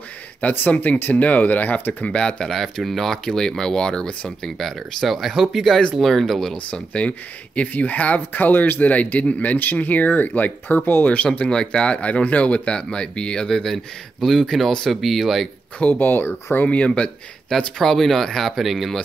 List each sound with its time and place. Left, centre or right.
0.4 s speech: left
2.1 s speech: centre
2.5 s speech: centre
6.5 s speech: left
8.8 s speech: left
10.9 s speech: left
11.3 s speech: centre
14.2 s speech: centre
15.8 s speech: left
16.6 s speech: left
17.5 s speech: centre